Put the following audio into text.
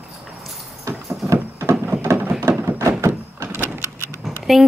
Things